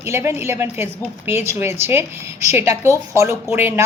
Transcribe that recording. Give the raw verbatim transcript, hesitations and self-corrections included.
Eleven eleven Facebook page রয়েছে, সেটাকেও follow করে নাও।